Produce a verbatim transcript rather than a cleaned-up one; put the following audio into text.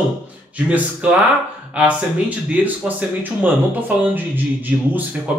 De mesclar a semente deles com a semente humana. Não estou falando de, de, de Lúcifer com a